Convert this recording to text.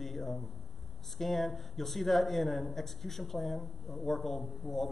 Scan. You'll see that in an execution plan. Oracle will always